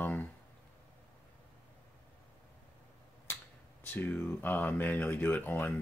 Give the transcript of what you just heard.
manually do it on